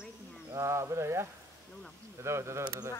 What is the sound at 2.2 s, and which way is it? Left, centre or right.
Speech, right.